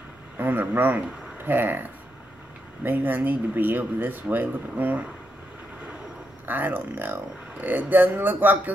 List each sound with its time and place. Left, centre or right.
0.4 s speech: right
6.4 s speech: right